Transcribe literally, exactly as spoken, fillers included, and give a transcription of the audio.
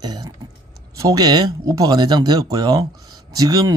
예, 속에 우퍼가 내장되었고요. 지금.